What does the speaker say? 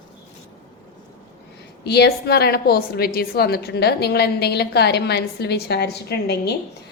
Yes എന്ന് പറയുന്ന possibilities വന്നിട്ടുണ്ട്. നിങ്ങൾ എന്തെങ്കിലും കാര്യം മനസ്സിൽ വിചാരിച്ചിട്ടുണ്ടെങ്കിൽ.